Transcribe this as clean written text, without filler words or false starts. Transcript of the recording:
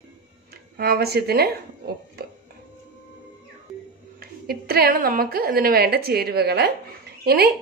ആവശ്യത്തിന് ഉപ്പ്. ഇത്രയാണ് നമുക്ക് ഇതിന് വേണ്ട ചേരുവകൾ. ഇനി